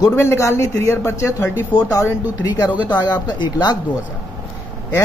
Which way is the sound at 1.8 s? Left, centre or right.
Left.